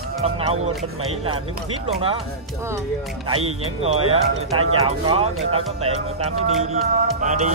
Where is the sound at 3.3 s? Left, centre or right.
Centre.